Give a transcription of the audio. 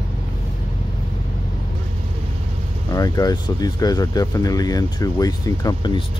All right, guys, so these guys are definitely into wasting companies'